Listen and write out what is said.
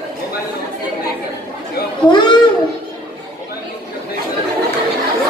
Wow.